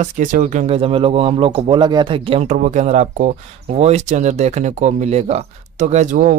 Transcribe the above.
कैसे हो, क्योंकि जब हम लोग को बोला गया था गेम टर्बो के अंदर आपको वॉइस चेंजर देखने को मिलेगा, तो गाइस वो।